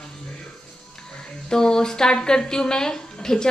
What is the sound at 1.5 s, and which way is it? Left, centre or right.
A woman's voice, centre.